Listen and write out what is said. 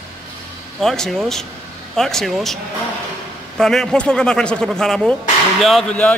Άξιος, άξιος. Πώς το καταφέρεις αυτό, παιχτάρα μου; Δουλειά, δουλειά.